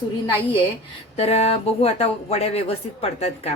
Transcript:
सुरी नाहीये, तर बघू आता वड्या व्यवस्थित पडतात का.